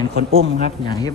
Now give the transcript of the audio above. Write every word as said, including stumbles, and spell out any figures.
คนอุ้มครับอย่างที่